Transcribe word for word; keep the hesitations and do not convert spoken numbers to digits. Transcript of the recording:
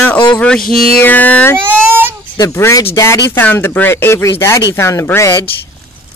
Over here. Bridge. The bridge. Daddy found the bridge. Avery's daddy found the bridge.